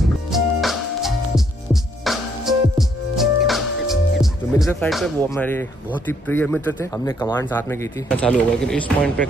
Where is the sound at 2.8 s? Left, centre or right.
Centre.